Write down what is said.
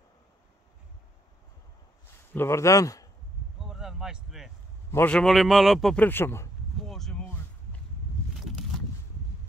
Dobar dan. Dobar dan, majstore. Možemo li malo popričamo? Možemo uvek.